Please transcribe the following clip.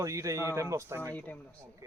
ఈ టైంలో వస్తాయి. ఈ టైంలో వస్తాయి.